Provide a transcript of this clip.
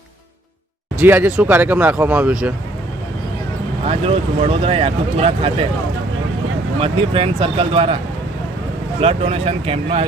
જી, આજે શું કાર્યક્રમ રાખવામાં આવ્યો છે? આજરોજ વડોદરા યાકુતપુરા ખાતે મદની ફ્રેન્ડ સર્કલ દ્વારા બ્લડ ડોનેશન કેમ્પનું.